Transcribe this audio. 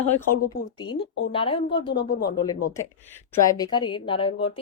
হয় খড়গপুর 3 ও নারায়ণগড় 2 নম্বর মণ্ডলের মধ্যে। ট্রাই বেকারে নারায়ণগড়।